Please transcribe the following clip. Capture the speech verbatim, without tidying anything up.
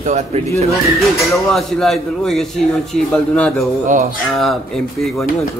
At prediction. Yun, oh, hindi, dalawa sila, idol ko eh, kasi yung si Baldonado, Oo. ah, M P ko yun.